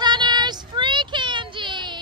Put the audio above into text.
Runners, free candy.